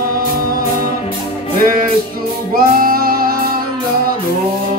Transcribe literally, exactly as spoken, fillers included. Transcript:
Es tu guardador.